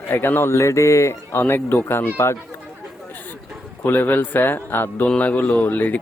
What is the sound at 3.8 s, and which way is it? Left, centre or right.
Speech, left.